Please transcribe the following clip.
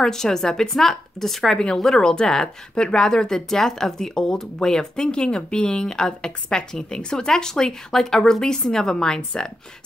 Shows up, it's not describing a literal death, but rather the death of the old way of thinking, of being, of expecting things. So it's actually like a releasing of a mindset.